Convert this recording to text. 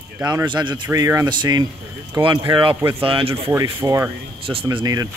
Downers, Engine 3, you're on the scene. Go on, pair up with Engine 44. System is needed.